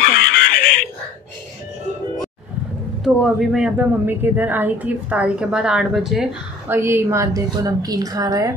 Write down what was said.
तो अभी मैं यहाँ पे मम्मी के इधर आई थी इफ्तारी के बाद 8 बजे, और ये इमाद देखो नमकीन खा रहा है।